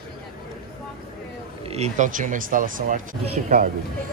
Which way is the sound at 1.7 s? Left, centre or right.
Right.